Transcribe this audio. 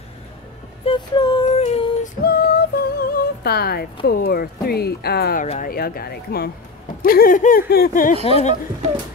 The floor is lava. 5, 4, 3. All right, y'all got it. Come on.